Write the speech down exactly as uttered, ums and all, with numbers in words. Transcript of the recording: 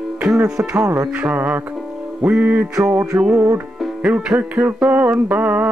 King of the Toilet Track, wee Georgie Wood, he'll take you there and back.